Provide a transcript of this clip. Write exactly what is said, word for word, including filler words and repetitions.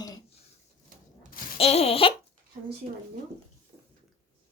에헤. 잠시만요.